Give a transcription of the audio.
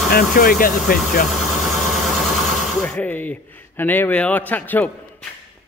And I'm sure you get the picture. Way. And here we are, tacked up.